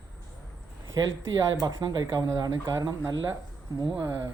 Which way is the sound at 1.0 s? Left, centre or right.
Right.